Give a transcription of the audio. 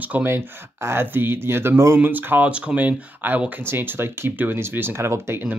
come in, the moments cards come in, I will continue to like keep doing these videos and kind of updating them.